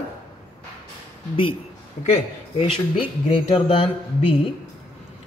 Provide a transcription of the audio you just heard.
B. Okay, A should be greater than B.